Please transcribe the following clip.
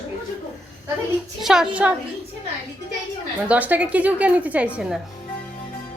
সর সর। মানে 10 টাকা কেজিও কেউ নিতে চাইছে না।